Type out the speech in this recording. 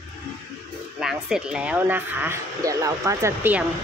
ล้างเสร็จแล้วนะคะ เดี๋ยวเราก็จะเตรียม